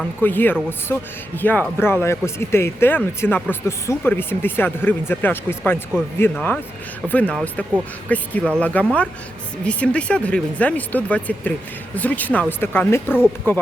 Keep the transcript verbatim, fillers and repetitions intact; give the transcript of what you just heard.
Є Россо. Я брала якось і те, і те. Ну, ціна просто супер, вісімдесят гривень за пляшку іспанського вина. Вина ось такого Кастіла Лагамар, вісімдесят гривень замість сто двадцять три. Зручна ось така непробкова.